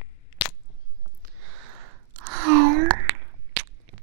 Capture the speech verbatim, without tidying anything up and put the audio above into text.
好。